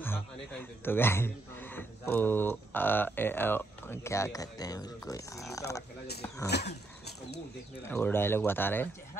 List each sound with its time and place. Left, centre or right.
0.8 s speech: centre
6.5 s a sound: left
7.8 s speech: centre